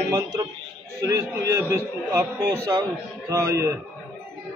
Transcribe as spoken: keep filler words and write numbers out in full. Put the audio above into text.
मंत्र श्री ये आपको था ये।